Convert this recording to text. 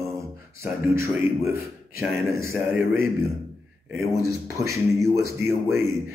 Starting to do trade with China and Saudi Arabia. Everyone's just pushing the USD away.